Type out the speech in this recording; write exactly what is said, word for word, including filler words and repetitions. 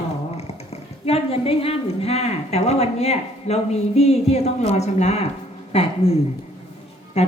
ยอดเงินได้ห้าหมื่นห้าแต่ว่าวันนี้เรามีหนี้ที่จะต้องรอชำระแปดหมื่น